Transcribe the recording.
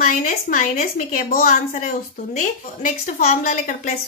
Minus minus మీకు above ఆన్సరే వస్తుంది. Next ఫార్ములాలో ఇక్కడ ప్లస్.